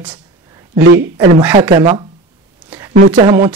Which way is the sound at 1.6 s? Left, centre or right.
Centre.